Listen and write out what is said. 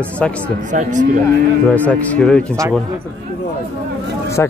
8 kilo. 8 kilo. Kurak 8 kilo, ikkinchi bola.